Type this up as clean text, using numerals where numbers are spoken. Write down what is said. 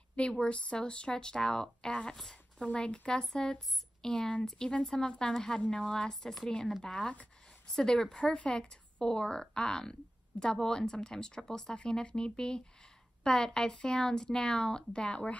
They were so stretched out at the leg gussets, and even some of them had no elasticity in the back. So they were perfect for double and sometimes triple stuffing if need be. But I found now that we're